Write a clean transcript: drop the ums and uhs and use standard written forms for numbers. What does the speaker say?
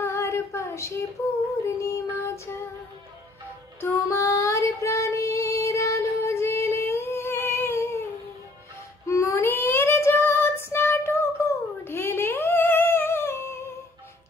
পাশে পূর্ণিমা চাঁদ, তোমার প্রাণের আলো জেলে, মনের জ্যোৎস্নাটুকু ঢেলে।